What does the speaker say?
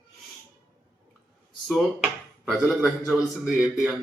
So ప్రజలు గ్రహించవలసింది ఏంటి అంటే.